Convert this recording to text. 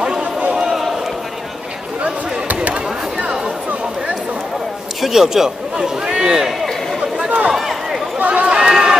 휴지 없죠? 휴지. 예.